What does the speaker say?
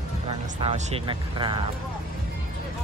กำลัง sound check นะครับ